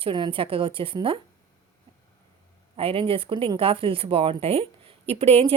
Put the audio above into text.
చూడండి చక్కగా వచ్చేసిందా. ఐరన్ చేసుకుంటే ఇంకా ఫ్రిల్స్ బాగుంటాయి. ఇప్పుడు ఏం